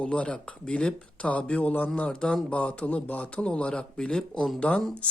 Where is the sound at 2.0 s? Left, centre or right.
Left.